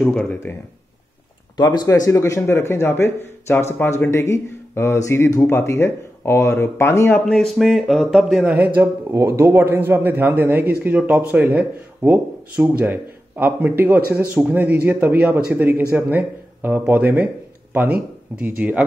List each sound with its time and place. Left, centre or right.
0.0 s speech: centre
1.6 s speech: left
1.9 s speech: left
7.2 s speech: centre
8.5 s a man's voice: right
9.1 s a man's voice: right